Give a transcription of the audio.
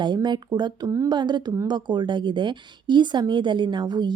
Climate ಕೂಡ ತುಂಬ ಅಂದರೆ ತುಂಬ ಕೋಲ್ಡ್ ಆಗಿದೆ. ಈ ಸಮಯದಲ್ಲಿ ನಾವು.